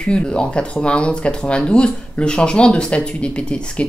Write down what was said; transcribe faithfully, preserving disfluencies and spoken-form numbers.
En quatre-vingt-onze quatre-vingt-douze le changement de statut des P T, ce qui est